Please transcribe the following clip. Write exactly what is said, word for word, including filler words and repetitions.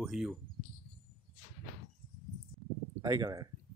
O rio. Aí, galera.